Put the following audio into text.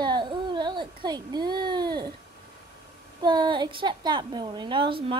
Oh, that looked quite good. But except that building, that was my.